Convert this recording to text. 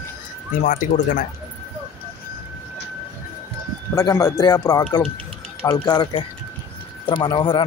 നീ മാറ്റി കൊടുക്കണേ. ഇവിടെ കണ്ടോ എത്രയാ പ്രാക്കളും ആൾക്കാരൊക്കെ, എത്ര മനോഹരമാണ്.